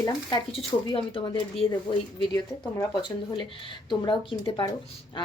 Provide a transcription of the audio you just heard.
তার কিছু ছবিও আমি তোমাদের দিয়ে দেবো এই ভিডিওতে, তোমরা পছন্দ হলে তোমরাও কিনতে পারো।